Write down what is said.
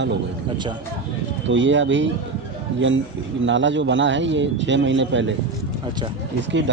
हो गई। अच्छा। तो ये अभी ये नाला जो बना है ये 6 महीने पहले। अच्छा। इसकी।